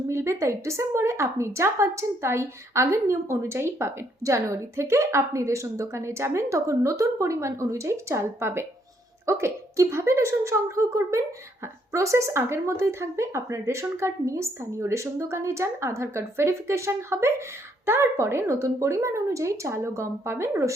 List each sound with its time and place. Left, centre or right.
0.1 s speech: right